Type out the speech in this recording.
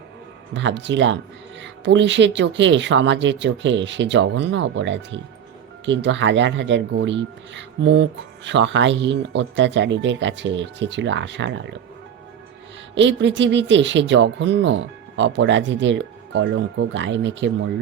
ভাবছিলাম পুলিশের চোখে, সমাজের চোখে সে জঘন্য অপরাধী, কিন্তু হাজার হাজার গরিব, মুখ সহায়হীন অত্যাচারীদের কাছে সে ছিল আশার আলো। এই পৃথিবীতে সে জঘন্য অপরাধীদের কলঙ্ক গায়ে মেখে মরল।